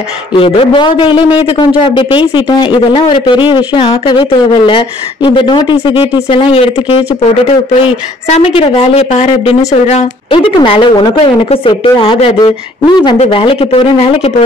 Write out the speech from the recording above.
ஏதோ போதையில நேத்து கொஞ்சம் அப்படி பேசிட்டேன், இதெல்லாம் ஒரு பெரிய விஷயம் ஆக்கவே தேவையில்ல, இந்த நோட்டீஸ் கீட்டீஸ் எல்லாம் எடுத்து கிழிச்சு போட்டுட்டு போய் சமைக்கிற வேலையை பாரு அப்படின்னு சொல்றான். இதுக்கு மேல உனக்கும் எனக்கும் செட்டே ஆகாது, நீ வந்து வேலைக்கு போறேன் வேலைக்கு.